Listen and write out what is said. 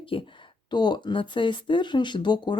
То на цей стержень з боку.